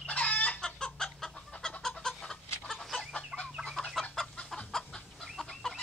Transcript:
(no speech)